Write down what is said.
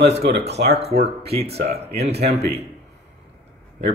Let's go to Clockwork Pizza in Tempe. Their